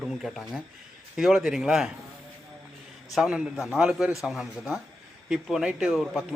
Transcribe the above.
Room கேட்டாங்க. இது எவ்வளோ தெரியுங்களா? 700 தான். 4 பேருக்கு 700 தான். இப்போது நைட்டு ஒரு 10.